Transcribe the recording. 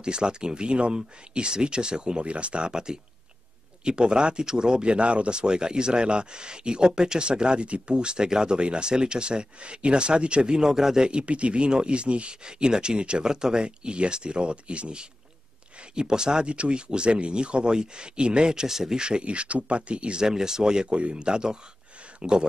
Slatkim vinom i svi će se humovi rastapati. I povratit ću roblje naroda svojega Izraela i opet će sagraditi puste gradove i naselit će se, i nasadit će vinograde i piti vino iz njih, i načinit će vrtove i jesti rod iz njih. I posadit ću ih u zemlji njihovoj i neće se više iščupati iz zemlje svoje koju im dadoh, govori.